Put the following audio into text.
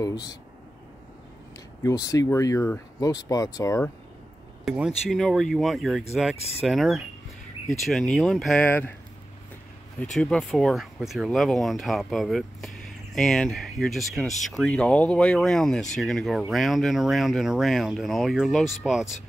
You'll see where your low spots are. Once you know where you want your exact center, get you a kneeling pad, a 2x4 with your level on top of it, and you're just going to screed all the way around this. You're going to go around and around and around, and all your low spots.